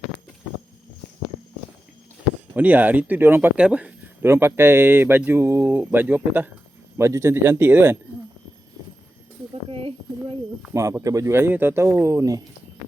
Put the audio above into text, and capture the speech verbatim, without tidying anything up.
Oh ni lah, hari tu dia orang pakai apa? Dia orang pakai baju baju apa tah? Baju cantik-cantik tu kan? Dia pakai baju raya. Ma pakai baju raya, tahu-tahu ni.